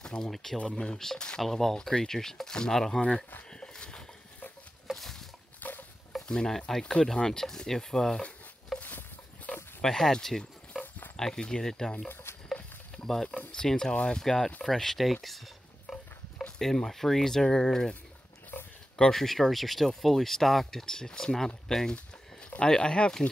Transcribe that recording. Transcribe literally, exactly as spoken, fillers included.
I don't want to kill a moose. I love all creatures. I'm not a hunter. I mean, I, I could hunt if, uh, if I had to. I could get it done. But seeing how I've got fresh steaks in my freezer and grocery stores are still fully stocked, it's, it's not a thing. I, I have